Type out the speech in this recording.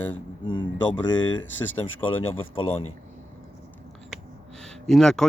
Dobry system szkoleniowy w Polonii. I na koniec.